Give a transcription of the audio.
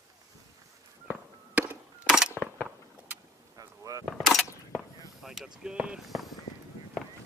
That was the left. I think that's good.